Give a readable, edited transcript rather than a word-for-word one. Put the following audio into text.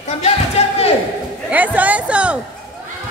¡Cambiar, Chepe! ¡Eso, eso!